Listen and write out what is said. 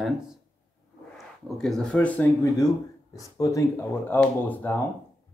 Okay, the first thing we do is putting our elbows down.